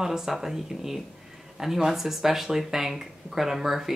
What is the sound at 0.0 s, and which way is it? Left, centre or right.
Speech, centre.